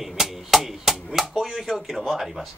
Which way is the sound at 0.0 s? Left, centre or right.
Centre.